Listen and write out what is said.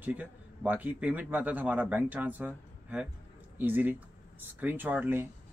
ठीक है। बाकी पेमेंट मेथड हमारा बैंक ट्रांसफ़र है, इजीली स्क्रीनशॉट लें।